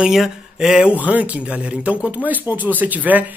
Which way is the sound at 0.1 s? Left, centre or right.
Centre.